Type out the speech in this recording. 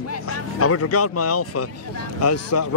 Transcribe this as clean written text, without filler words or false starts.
I would regard my Alfa as